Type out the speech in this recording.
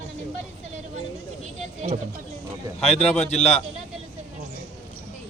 హైదరాబాద్ జిల్లా.